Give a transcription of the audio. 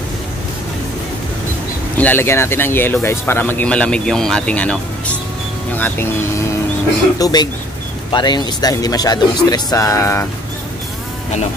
Ilalagyan natin ng yelo guys para maging malamig yung ating ano, yung ating tubig, para yung isda hindi masyadong stress sa ano.